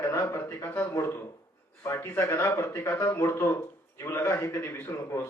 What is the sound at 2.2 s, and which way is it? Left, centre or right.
A man's voice, left.